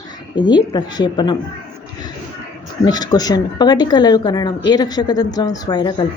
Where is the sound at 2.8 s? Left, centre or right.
Centre.